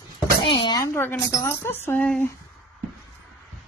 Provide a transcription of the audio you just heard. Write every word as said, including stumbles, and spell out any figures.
And we're gonna go out this way.